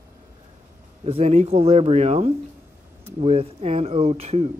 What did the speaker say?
is in equilibrium with NO2.